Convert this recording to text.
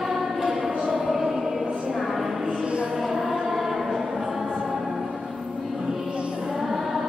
Nel concerto internazionale.